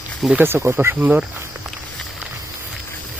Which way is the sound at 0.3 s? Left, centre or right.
Right.